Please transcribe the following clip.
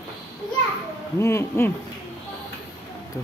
Iya.